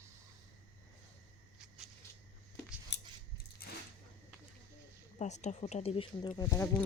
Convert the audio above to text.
পাঁচটা ফোঁটা দিবি সুন্দর করে তারা।